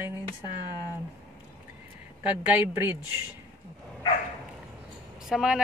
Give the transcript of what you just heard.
Ngayon sa Cagay Bridge. Sa mga